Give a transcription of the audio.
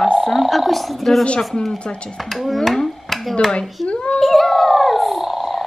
Acum să Doar așa cum mânuța aceasta. 1, 2. Yes!